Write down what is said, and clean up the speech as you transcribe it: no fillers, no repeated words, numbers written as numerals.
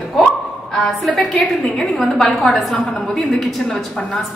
இருக்கும். சில பேர் கேட்டிருந்தீங்க, நீங்க வந்து பல்க் ஆர்டர்ஸ்லாம் பண்ணும்போது இந்த கிச்சன்ல வச்சு பண்ணா.